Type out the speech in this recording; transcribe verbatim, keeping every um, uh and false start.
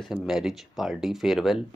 जैसे marriage party, farewell.